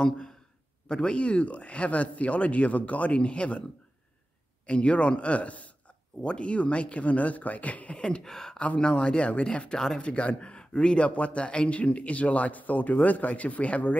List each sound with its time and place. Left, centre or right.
0.0 s a sound: centre
0.8 s a man's voice: centre
4.6 s a man's voice: left
8.5 s a man's voice: centre
9.8 s speech: centre
10.0 s a man's voice: left